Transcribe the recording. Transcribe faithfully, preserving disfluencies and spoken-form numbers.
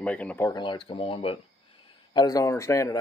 Making the parking lights come on, but I just don't understand it.